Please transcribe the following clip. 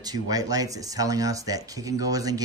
Two white lights, it's telling us that kick and go is engaged.